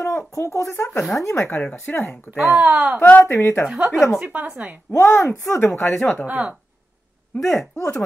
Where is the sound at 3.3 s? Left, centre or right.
Left.